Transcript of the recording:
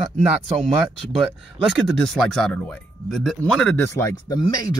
not so much, but let's get the dislikes out of the way. One of the dislikes, the major